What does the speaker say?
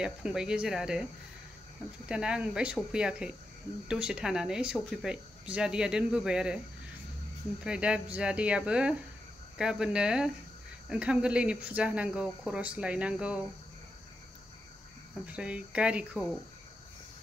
फंबाय गेजेरा आरो। ओमफ्राय दाना आं बाय सफैयाखै, दसे थानानै सफैबाय, बियादैया दोनबोबाय आरो। ओमफ्राय दा बियादैयाबो गाबोननो ओंखाम गोरलैनि फुजा होनांगौ, खरस लायनांगौ, ओमफ्राय गारिखौ।